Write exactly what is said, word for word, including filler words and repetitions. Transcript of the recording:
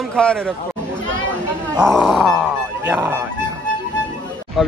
हम खा रहे, रखो। आ, या। अब।